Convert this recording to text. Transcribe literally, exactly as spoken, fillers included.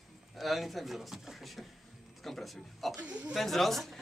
Ale nie ten wzrost, trochę się skompresuj. O, ten wzrost.